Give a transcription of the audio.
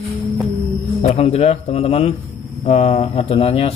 Alhamdulillah teman-teman, adonannya.